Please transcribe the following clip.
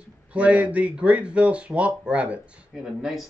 Played the Greensville Swamp Rabbits. He had a nice